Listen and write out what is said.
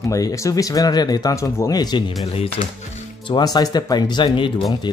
Mai XUV 700 nei tan chuan vuah ngei chi ni hmel hei chu. Chuan side step pa eng design ngei duh ang tih.